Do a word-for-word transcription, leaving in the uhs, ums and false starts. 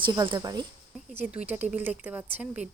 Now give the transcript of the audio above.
ফেলতে পারি। এই যে দুইটা টেবিল দেখতে পাচ্ছেন, বেড।